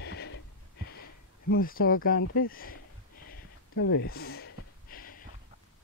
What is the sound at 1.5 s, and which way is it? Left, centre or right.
Speech, left.